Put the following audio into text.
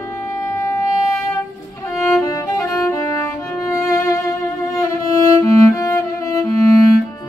(no speech)